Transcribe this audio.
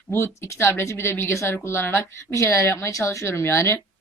Bu iki tableti bir de bilgisayarı kullanarak bir şeyler yapmaya çalışıyorum yani.